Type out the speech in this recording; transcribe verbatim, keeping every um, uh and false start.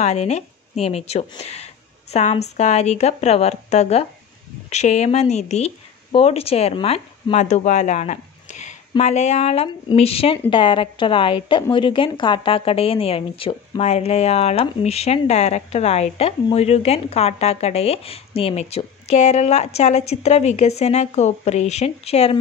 മധുപാലിനെ നിയമിച്ചു. സാംസ്കാരിക പ്രവർത്തക ക്ഷേമനിധി board chairman മധുപാലാണ്. Malayalam mission ഡയറക്ടറായിട്ട് Murugan കാട്ടാക്കടയെ നിയമിച്ചു. മലയാളം മിഷൻ ഡയറക്ടറായിട്ട് മുരുകൻ കാട്ടാക്കടയെ നിയമിച്ചു. കേരള ചലച്ചിത്ര വികസന കോർപ്പറേഷൻ ചെയർമാൻ.